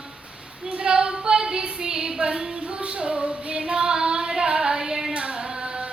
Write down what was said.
द्रौपदीसी बंधू शोभे नारायणा.